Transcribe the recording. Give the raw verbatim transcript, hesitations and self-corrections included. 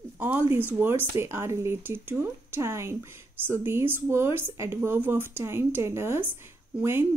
All these words, they are related to time. So these words, adverb of time, tell us when.